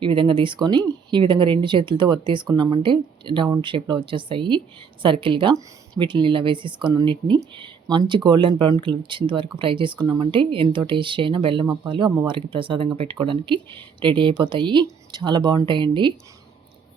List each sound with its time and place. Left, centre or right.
0.0 s speech: right